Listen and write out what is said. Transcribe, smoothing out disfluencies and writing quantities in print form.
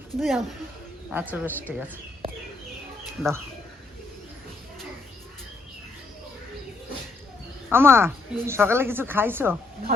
আচ্ছা বেশ ঠিক আছে, দাও। আমা সকালে কিছু খাইছো?